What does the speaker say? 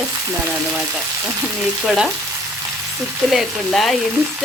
చేస్తున్నాను అనమాట. మీకు కూడా సుత్తి లేకుండా.